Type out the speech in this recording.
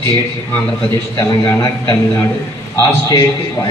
State Andhra Pradesh, Telangana, Tamil Nadu, ఆ state.